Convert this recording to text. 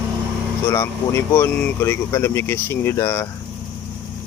So lampu ni pun kalau ikutkan dia punya casing dia dah.